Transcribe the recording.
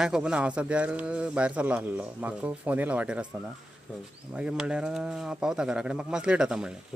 कांय खबर ना, हांव सद्यार भायर सरलो आसलो, म्हाका फोन येयलो वाटेर आसतना. मागीर म्हणल्यार हांव पावता घरा कडेन, म्हाका मातसो लेट जाता म्हणलें.